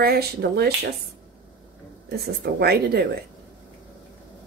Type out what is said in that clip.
Fresh and delicious. This is the way to do it.